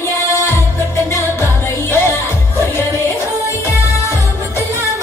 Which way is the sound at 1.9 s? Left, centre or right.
Left.